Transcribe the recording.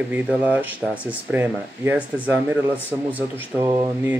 Videla šta se sprema. Jeste, zamerila sam mu zato što nije.